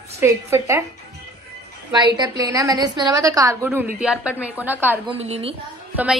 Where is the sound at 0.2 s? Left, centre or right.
Centre.